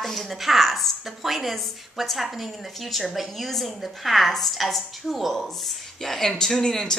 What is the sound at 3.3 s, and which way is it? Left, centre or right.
A woman's voice, centre.